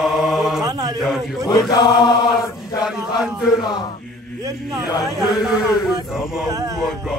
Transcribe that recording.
Dikgotla di tla dikgang tsena.